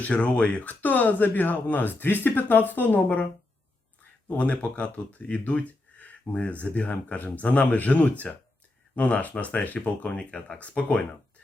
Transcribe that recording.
Чергової: хто забігав у нас? 215 номера. Ну, вони поки тут ідуть, ми забігаємо, кажемо, за нами женуться. Ну, наш настоящий полковник каже, так, спокійно.